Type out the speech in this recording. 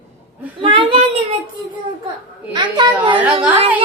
மருதாணி வச்சுட்டு இருக்கோம். அழகா.